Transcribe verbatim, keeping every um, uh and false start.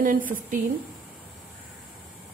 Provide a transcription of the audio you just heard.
And fifteen.